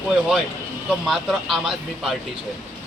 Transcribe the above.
કોઈ હોય તો માત્ર આમ આદમી પાર્ટી છે.